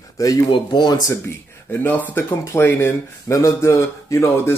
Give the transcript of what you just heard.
that you were born to be. Enough of the complaining, none of the, you know,